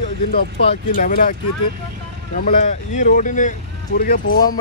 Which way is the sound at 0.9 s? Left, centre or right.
Left.